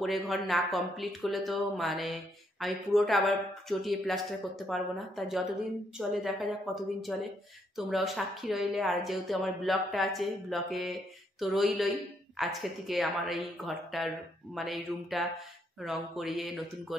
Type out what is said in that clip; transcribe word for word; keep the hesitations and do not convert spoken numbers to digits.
উপরে ঘর না কমপ্লিট করলে তো মানে আমি পুরোটা আবার চটিয়ে প্লাস্টার করতে পারবো না। তা যতদিন চলে দেখা যাক কতদিন চলে, তোমরাও সাক্ষী রইলে। আর যেহেতু আমার ব্লগটা আছে, ব্লগে তো রইলই। আজকে থেকে আমার এই ঘরটার মানে এই রুমটা রং করিয়ে নতুন করে।